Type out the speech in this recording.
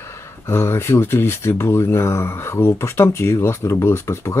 Філателісти були на головпоштамті і, власне, робили спецпогашення.